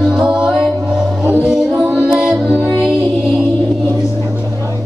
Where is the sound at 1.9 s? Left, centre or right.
Centre.